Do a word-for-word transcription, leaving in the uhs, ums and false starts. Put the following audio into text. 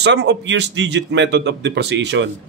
Sum of years digit method of depreciation.